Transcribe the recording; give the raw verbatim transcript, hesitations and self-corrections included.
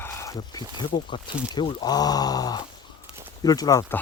옆이 계곡 같은 개울. 아, 이럴 줄 알았다.